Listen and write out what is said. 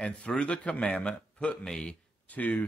and through the commandment put me to